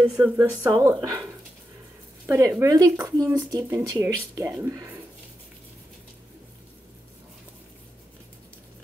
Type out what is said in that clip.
Of the salt, but it really cleans deep into your skin.